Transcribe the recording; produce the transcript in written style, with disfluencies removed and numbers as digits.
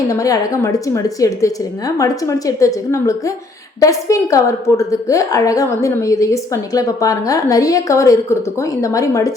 இந்த மாதிரி அழகாக மடித்து மடித்து எடுத்து வச்சுருங்க. மடித்து மடித்து எடுத்து வச்சுருங்க. நம்மளுக்கு டஸ்ட்பின் கவர் போடுறதுக்கு அழகாக வந்து நம்ம இதை யூஸ் பண்ணிக்கலாம். இப்போ பாருங்கள், நிறைய கவர் இருக்கிறதுக்கும் இந்த மாதிரி மடித்து.